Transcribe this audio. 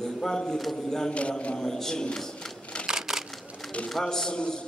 The Republic of Uganda, Mama Janet, the persons.